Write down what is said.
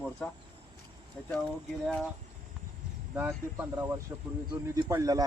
मोर्चा त्याच्यावर गेल्या 10 ते 15 वर्षापूर्वी जो निधी पडलेला.